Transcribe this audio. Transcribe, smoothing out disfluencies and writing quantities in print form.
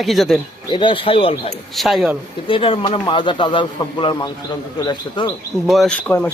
কি জাতের? এটা সাইওয়াল ভাই। শাহিওয়াল। কিন্তু এটার মানে মাজা টাজা সবগুলোর মাংস টাংস চলে আসছে তো। বয়স কয় মাস?